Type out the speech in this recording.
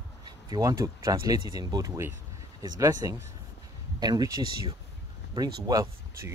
If you want to translate it in both ways, His blessings enriches you, brings wealth to you.